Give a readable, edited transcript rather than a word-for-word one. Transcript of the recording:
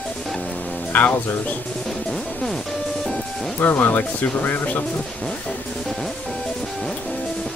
Owsers. Where am I, like Superman or something?